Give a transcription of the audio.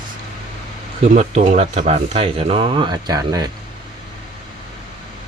คือมาตรงรัฐบาลไทยซะเนาะอาจารย์เลย